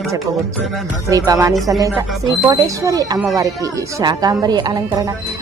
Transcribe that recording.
చెప్పవచ్చు. శ్రీ భవానీ సమేత శ్రీ కోటేశ్వరి అమ్మవారికి శాకాంబరి అలంకరణ.